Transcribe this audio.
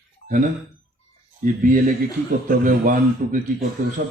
है ना? ये BLA কে কি করতে হবে, 1, 2 কে কি করতে হবে, সব।